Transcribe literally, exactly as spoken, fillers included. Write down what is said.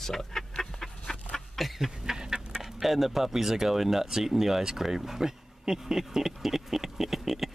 So, and the puppies are going nuts eating the ice cream.